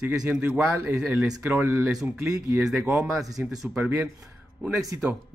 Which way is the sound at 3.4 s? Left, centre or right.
Right.